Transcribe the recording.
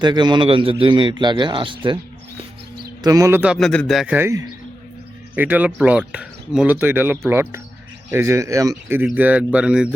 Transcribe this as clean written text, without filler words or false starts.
থেকে মনে করেন যে 2 মিনিট লাগে আসতে। তো মূলত আপনাদের দেখাই, এটা হলো প্লট, মূলত এটা হলো প্লট। এই যে এদিক দিয়ে একবার।